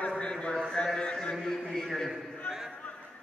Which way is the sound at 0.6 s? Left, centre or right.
Centre.